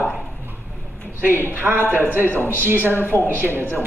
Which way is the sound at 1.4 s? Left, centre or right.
Right.